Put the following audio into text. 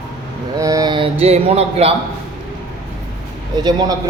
যে মনোগ্রাম, এই যে মনোগ্রাম।